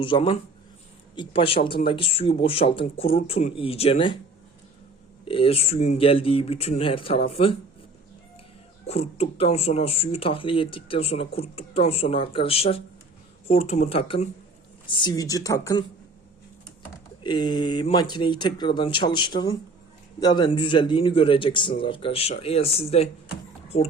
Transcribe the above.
Zaman ilk baş altındaki suyu boşaltın, kurutun iyicene. Suyun geldiği bütün her tarafı kuruttuktan sonra, suyu tahliye ettikten sonra, kuruttuktan sonra arkadaşlar hortumu takın, sivici takın. Makineyi tekrardan çalıştırın. Zaten düzeldiğini göreceksiniz arkadaşlar. Eğer sizde